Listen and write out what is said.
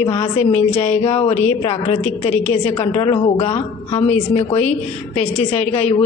वहाँ से मिल जाएगा और ये प्राकृतिक तरीके से कंट्रोल होगा। हम इसमें कोई पेस्टिसाइड का यूज़।